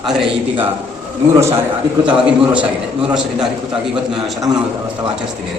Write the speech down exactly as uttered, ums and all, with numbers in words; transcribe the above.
ಆದರೆ ಇದೀಗ ನೂರು ವರ್ಷ ಅಧಿಕೃತವಾಗಿ ನೂರು ವರ್ಷ ಆಗಿದೆ. ನೂರು ವರ್ಷದಿಂದ ಅಧಿಕೃತವಾಗಿ ಇವತ್ತಿನ ಶತಮಾನೋತ್ಸವ ಆಚರಿಸ್ತಿದ್ದೇವೆ.